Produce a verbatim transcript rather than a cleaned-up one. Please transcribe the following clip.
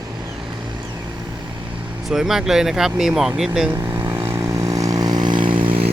สวยมากเลยนะครับ มีหมอกนิดนึง